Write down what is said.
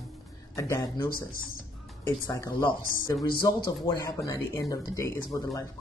A diagnosis. It's like a loss. The result of what happened at the end of the day is what the life